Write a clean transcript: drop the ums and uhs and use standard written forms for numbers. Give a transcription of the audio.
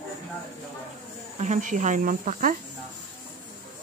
اهم شي هاي المنطقة.